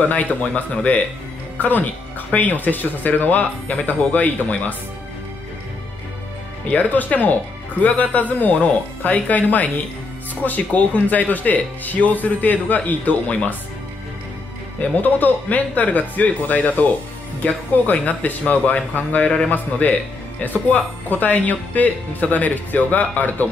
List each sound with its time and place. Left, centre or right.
0.0 s speech: left
6.7 s speech: left
14.8 s speech: left
17.9 s speech: left
19.2 s a man's voice: centre
19.5 s speech: left